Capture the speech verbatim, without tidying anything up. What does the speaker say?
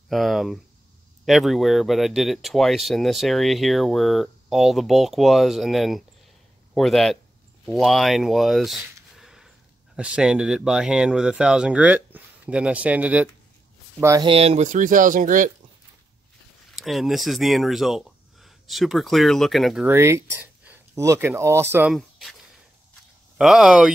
um, everywhere, but I did it twice in this area here where all the bulk was, and then where that line was. I sanded it by hand with a thousand grit. Then I sanded it by hand with three thousand grit. And this is the end result. Super clear, looking a great, looking awesome. Uh-oh.